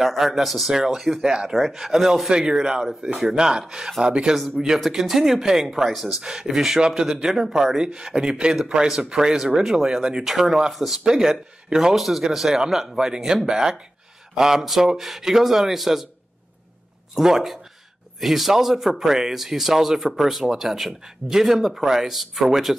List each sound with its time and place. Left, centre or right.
0.0 s a man's voice: centre
4.7 s speech: centre
10.2 s a man's voice: centre
17.1 s a man's voice: centre